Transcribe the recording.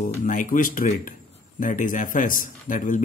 Nyquist rate, that is Fs, that will be